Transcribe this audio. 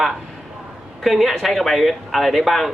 เครื่องนี้ใช้กับ iOS อะไรได้บ้าง